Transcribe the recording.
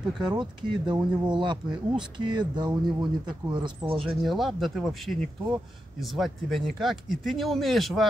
Короткие, да у него лапы узкие, да у него не такое расположение лап, да ты вообще никто, и звать тебя никак, и ты не умеешь вообще.